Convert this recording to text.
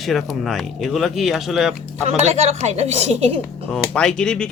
সেরকম নাই। এগুলা কি আসলে আপনাদের ঠান্ডা লেগে আরো খাই না বেশি। ও, পাইকারি।